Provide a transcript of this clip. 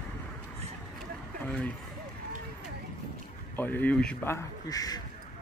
Olha aí. Olha aí os barcos.